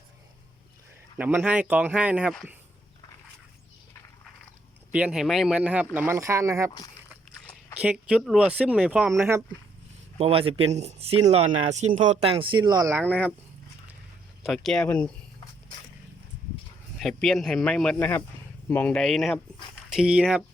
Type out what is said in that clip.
น้ำมันให้กองให้นะครับ เปลี่ยนให้ไหมเหมือนนะครับน้ำมันค้านนะครับ เช็คจุดรั่วซึมไม่พร้อมนะครับ บ่ว่าจะเป็นซีลล้อหน้าซีลเพลาตั้งซีลล้อหลังนะครับ ถอดแก้เพิ่น ให้เปลี่ยนให้ไม่หมดนะครับมองใดนะครับ ทีนะครับ